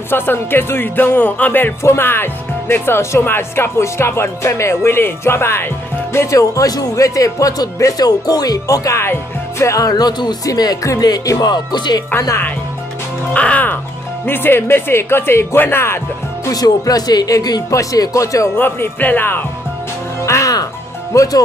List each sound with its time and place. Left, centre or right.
0.1 s speech: left
1.8 s speech: left
6.3 s music: left
9.0 s music: left
11.4 s music: left
13.3 s speech: centre
14.2 s speech: left
16.4 s speech: left
17.6 s music: left
18.6 s speech: left
20.2 s music: left
21.1 s speech: left